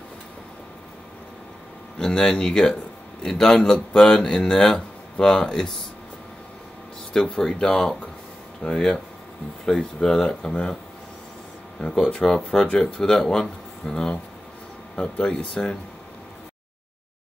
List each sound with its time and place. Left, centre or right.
2.0 s a man's voice: centre
7.3 s a man's voice: centre
11.8 s a man's voice: centre